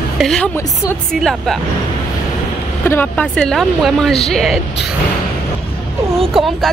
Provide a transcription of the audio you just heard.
E la mwen soti laba. Pandan m ap pase la, m wè manje. Oh, kòman m ka.